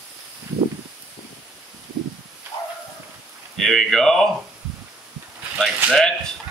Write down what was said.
Here we go. Like that.